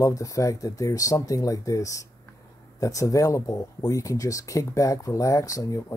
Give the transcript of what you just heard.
Love the fact that there's something like this that's available where you can just kick back, relax on your